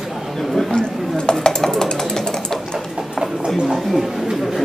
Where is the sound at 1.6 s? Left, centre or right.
Centre.